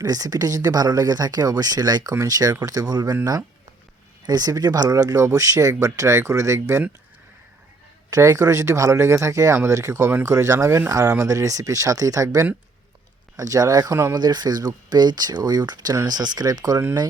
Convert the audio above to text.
রেসিপিটি যদি ভালো লেগে থাকে অবশ্যই like, comment, share করতে ভুলবেন না। রেসিপিটি ভালো লাগলে অবশ্যই একবার ট্রাই করে দেখবেন। ট্রাই করে যদি ভালো লেগে থাকে আমাদেরকে কমেন্ট করে জানাবেন আর আমাদের রেসিপির সাথেই থাকবেন। আর যারা এখনও আমাদের ফেসবুক পেজ ও ইউটিউব চ্যানেলে সাবস্ক্রাইব করেন নাই।